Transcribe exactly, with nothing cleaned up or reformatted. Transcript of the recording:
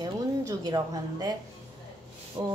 개운죽이라고 하는데.